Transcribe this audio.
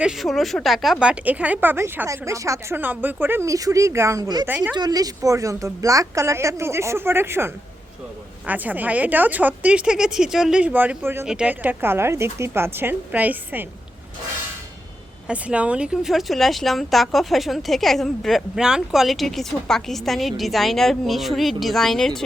1600 টাকা, বাট এখানে পাবেন 790 করে মিশুরি গ্রাউন্ডগুলো, তাই না? 40 পর্যন্ত। ব্ল্যাক কালারটা নিজস্ব প্রোডাকশন। আচ্ছা ভাই, এটাও 36 থেকে 46 বডি পর্যন্ত। এটা একটা কালার দেখতেই পাচ্ছেন, প্রাইস সেম। আসসালামু আলাইকুম স্যার, চলে আসলাম তাকওয়া ফ্যাশন থেকে। একদম ব্র্যান্ড কোয়ালিটির কিছু পাকিস্তানি ডিজাইনার মিশুরি ডিজাইনের।